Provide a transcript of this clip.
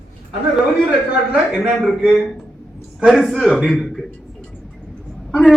ஆனா ரெவன்யூ ரெக்கார்ட்ல என்னன்னு இருக்கு? தரிசு அப்படின்னு இருக்கு. ஆனா